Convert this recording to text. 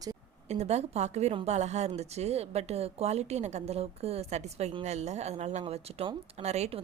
இந்த பேக் பார்க்கவே ரொம்ப அழகாக இருந்துச்சு. பட் குவாலிட்டி எனக்கு அந்தளவுக்கு சாட்டிஸ்ஃபைங்காக இல்லை. அதனால் நாங்கள் வச்சுட்டோம். ஆனால் ரேட் வந்து.